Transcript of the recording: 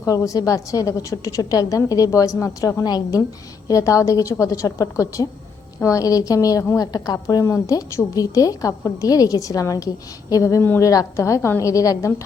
খরগোশের বাচ্চা, দেখো ছোট্ট ছোট্ট একদম, এদের বয়স মাত্র এখন একদিন। এরা তাও দেখেছো কত ছটফট করছে। এবং এদেরকে আমি এরকম একটা কাপড়ের মধ্যে চুবড়িতে কাপড় দিয়ে রেখেছিলাম আর কি। এভাবে মুড়ে রাখতে হয়, কারণ এদের একদম।